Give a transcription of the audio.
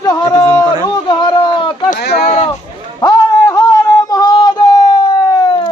একটু জুম করেন। রোগ হর, কষ্ট হর, হর হর মহাদেব।